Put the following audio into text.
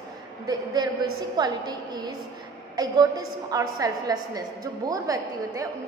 Their basic quality is egotism और selflessness. जो bore व्यक्ति होते हैं।